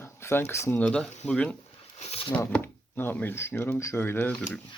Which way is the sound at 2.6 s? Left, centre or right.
Left.